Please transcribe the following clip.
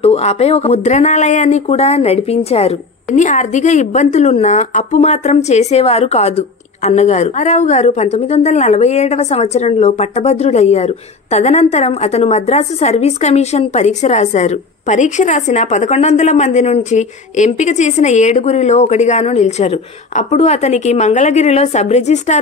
ఆపై ఒక ముద్రణాలయాన్ని కూడా నడిపించారు. ఎన్ని ఆర్థిక ఇబ్బందులున్నా అప్పు మాత్రం చేసేవారు కాదు అన్నగారు. రామారావు గారు 1947వ సంవత్సరంలో పట్టభద్రుడయ్యారు. తదనంతరం అతను మద్రాసు సర్వీస్ కమిషన్ పరీక్ష రాశారు. పరీక్ష రాసిన 1100 మంది నుంచి ఎంపిక చేసిన ఏడుగురిలో ఒకటిగాను నిలిచారు. అప్పుడు అతనికి మంగళగిరిలో సబ్ రిజిస్ట్రార్.